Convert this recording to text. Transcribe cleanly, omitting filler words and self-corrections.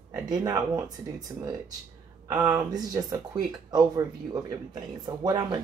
I did not want to do too much. This is just a quick overview of everything. So what I'm gonna